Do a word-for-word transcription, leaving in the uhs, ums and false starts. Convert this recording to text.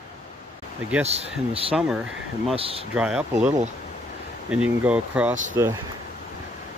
I guess in the summer it must dry up a little and you can go across the